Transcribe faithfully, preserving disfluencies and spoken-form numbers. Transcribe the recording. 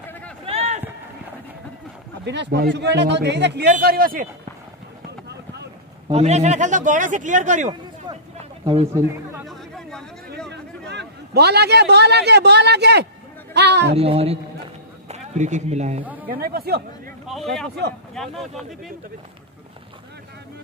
ଅବିନାଶ ପଛକୁ ଏଇଟା ତ ଦେଇଦେ, କ୍ଲିୟର କରିବ ସେ। ଅବିନାଶ, ଏଟା ଖାଲି ତ ଗଡେ, ସେ କ୍ଲିୟର କରିବ। बॉल आगे, बॉल आगे, बॉल आगे। और ये और एक फ्री किक मिला है। गेम नहीं पसियो, पसियो।